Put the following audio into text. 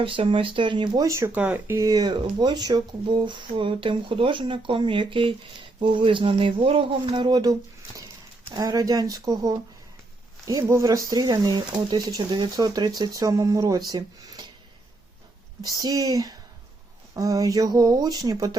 В майстерні Бойчука, і Бойчук був тим художником, який був визнаний ворогом народу радянського і був розстріляний у 1937 році. Всі його учні.